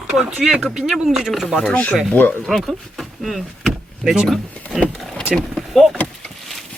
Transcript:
그 뒤에 그 비닐봉지 좀 줘봐, 트렁크에. 뭐야? 트렁크? 응. 내 짐. 응. 짐. 어?